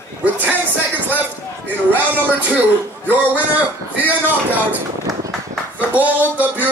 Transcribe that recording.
With 10 seconds left in round number 2, your winner via knockout, the bold, the beautiful.